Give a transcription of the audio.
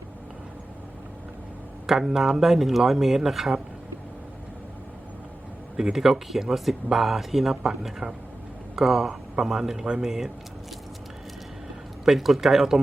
กันน้ำได้ 100 เมตรนะครับ หรือที่เขาเขียนว่า 10 บาร์ที่หน้าปัดนะครับ ก็ประมาณ 100 เมตร เป็นกลไกออโต